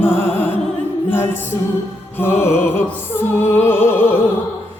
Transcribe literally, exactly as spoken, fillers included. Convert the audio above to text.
만날 수 없어.